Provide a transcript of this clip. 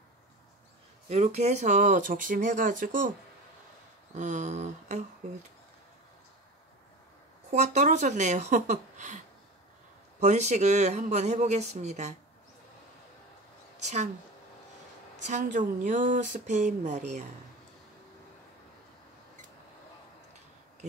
이렇게 해서 적심해가지고 아유, 코가 떨어졌네요. 번식을 한번 해보겠습니다. 창 종류 스페인 마리아.